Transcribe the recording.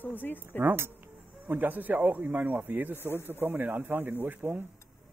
So siehst, bitte. Ja. Und das ist ja auch, ich meine, um auf Jesus zurückzukommen, den Anfang, den Ursprung.